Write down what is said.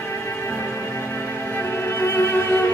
(no speech)